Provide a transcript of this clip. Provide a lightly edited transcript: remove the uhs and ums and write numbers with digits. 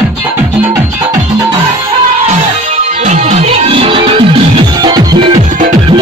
(no speech)